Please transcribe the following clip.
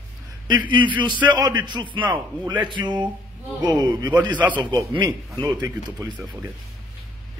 If you say all the truth now, we will let you go because this is house of God. Me, I no take you to police and forget.